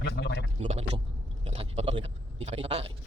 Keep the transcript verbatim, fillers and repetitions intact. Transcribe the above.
มีรถบัสมาคุณผู้ชมเดี๋ยวทานก็เพลินครับนี่ครับไปใต้